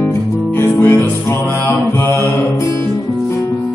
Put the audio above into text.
Is with us from our birth.